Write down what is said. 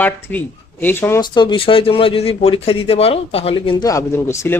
Part 3, এই সমস্ত বিষয়ে তোমরা যদি পরীক্ষা দিতে পারো তাহলে কিন্তু আবেদন করো।